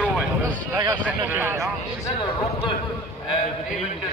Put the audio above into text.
Daar gaat ze nog net Ja, snelle ronde. Eventjes.